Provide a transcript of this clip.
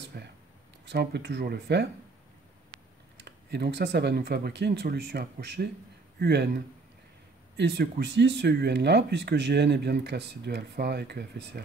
Sphère. Donc ça, on peut toujours le faire. Et donc ça va nous fabriquer une solution approchée UN. Et ce coup-ci, ce UN-là, puisque Gn est bien de classe C2 alpha et que F et C.